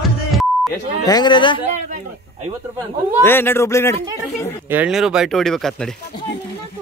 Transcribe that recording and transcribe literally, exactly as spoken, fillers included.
ಹೆಂಗ್ರಿ ಅದ? ಐವತ್ತು ರೂಪಾಯಿ. ಏ ನಡ್ರಿ ಹುಬ್ಳಿ ನಡಿ, ಎಳ್ನೀರು ಬೈಟು ಹೊಡಿಬೇಕಾತ್ ನಡಿ.